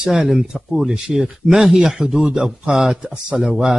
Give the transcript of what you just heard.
سالم تقول يا شيخ، ما هي حدود أوقات الصلوات؟